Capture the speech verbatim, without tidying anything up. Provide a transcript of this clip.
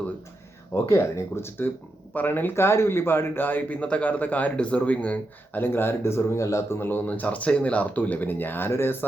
Okay, അതിനെക്കുറിച്ചിട്ട് പറയണതിൽ കാര്യമില്ല. ഇപ്പോൾ ആര് ഇപ്പം ഇന്നത്തെ കാലത്തൊക്കെ ആര് ഡിസർവിങ് അല്ലെങ്കിൽ ആര് ഡിസർവിങ് അല്ലാത്തെന്നുള്ളതൊന്നും ചർച്ച ചെയ്യുന്നതിൽ അർത്ഥമില്ല. പിന്നെ ഞാനൊരു എസ്.